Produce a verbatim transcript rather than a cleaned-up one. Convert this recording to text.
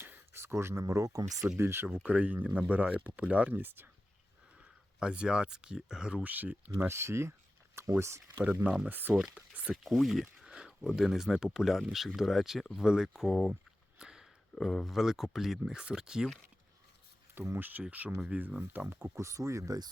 З кожним роком все більше в Україні набирає популярність азіатські груші наші. Ось перед нами сорт Секуї, один із найпопулярніших, до речі, велико, великоплідних сортів. Тому що якщо ми візьмемо там кокосуї,